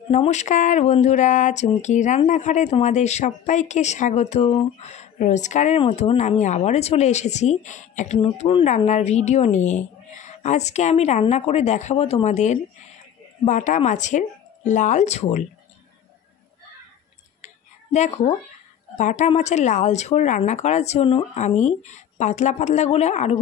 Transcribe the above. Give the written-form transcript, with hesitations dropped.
নমস্কার বন্ধুরা, চুমকির রান্নাঘরে তোমাদের সবাইকে স্বাগত। রোজকারের মতন আমি আবারও চলে এসেছি একটা নতুন রান্নার ভিডিও নিয়ে। আজকে আমি রান্না করে দেখাবো তোমাদের বাটা মাছের লাল ঝোল। দেখো, বাটা মাছের লাল ঝোল রান্না করার জন্য আমি পাতলা পাতলা করে আলু।